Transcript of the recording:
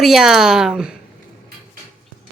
या.